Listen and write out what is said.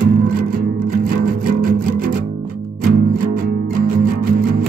(no speech)